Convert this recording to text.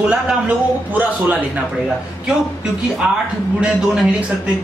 16 का हम लोगों को पूरा 16 लिखना पड़ेगा। क्यों? क्योंकि 8 गुणे 2 नहीं लिख सकते।